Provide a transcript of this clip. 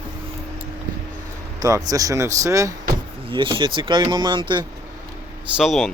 Так, це ще не все. Є ще цікаві моменти. Салон.